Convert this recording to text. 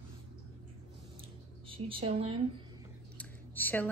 She chilling.